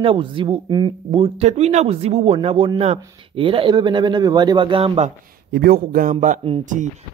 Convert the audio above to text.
Tetulina buzibu bwonna bwonna. Era ebyo byonna byonna bye babadde bagamba ebyokugamba nti.